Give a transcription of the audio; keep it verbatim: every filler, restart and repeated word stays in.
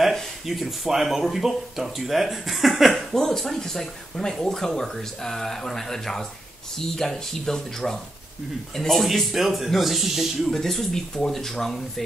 You can fly them over people. Don't do that. Well, it's funny because like one of my old coworkers, uh, one of my other jobs, he got he built the drone. Mm-hmm. Oh, And this was this, he built it. No, this was the, Shoot. but this was before the drone phase.